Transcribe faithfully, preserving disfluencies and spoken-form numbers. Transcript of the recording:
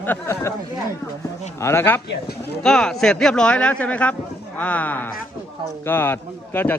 เอาละครับ ก็เสร็จเรียบร้อยแล้วใช่ไหมครับ อ่า ก็ก็จะ